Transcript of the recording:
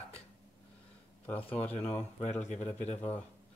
But I thought, you know, red will give it a bit of a